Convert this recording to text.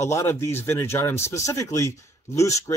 A lot of these vintage items, specifically loose